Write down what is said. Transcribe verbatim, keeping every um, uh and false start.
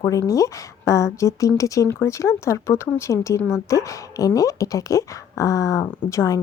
করে নিয়ে যে তিনটে চেন করেছিলাম তার প্রথম চেনটির মধ্যে এনে এটাকে জয়েন।